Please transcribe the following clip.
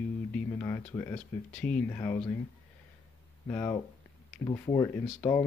Demon Eye to a S15 housing. Now, before installing